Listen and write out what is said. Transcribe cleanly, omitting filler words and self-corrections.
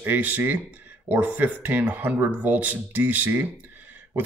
AC or 1500 volts DC, with